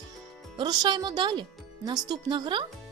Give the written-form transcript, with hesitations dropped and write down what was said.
Рушаймо далі. Наступна гра.